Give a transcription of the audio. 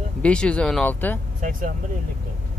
516 81 54.